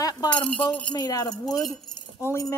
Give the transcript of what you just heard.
Flat bottom boat made out of wood, only